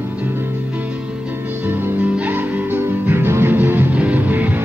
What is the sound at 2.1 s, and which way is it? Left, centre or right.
Music, right.